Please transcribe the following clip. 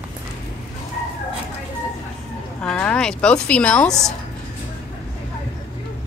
All right, both females.